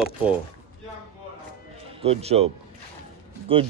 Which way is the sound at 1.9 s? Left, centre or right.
Centre.